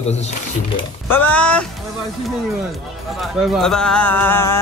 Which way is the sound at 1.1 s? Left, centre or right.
Centre.